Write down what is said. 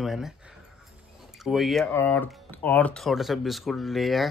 मैंने, वही है। और थोड़े से बिस्कुट लिए हैं।